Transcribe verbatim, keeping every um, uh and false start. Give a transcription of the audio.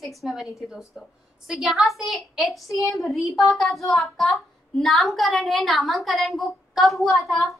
में बनी थी दोस्तों। सो, यहाँ से H C M रीपा का जो आपका नामकरण है, नामांकरण वो कब हुआ था?